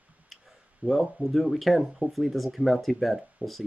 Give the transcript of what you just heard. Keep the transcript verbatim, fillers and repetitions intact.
Well, we'll do what we can. Hopefully it doesn't come out too bad. We'll see.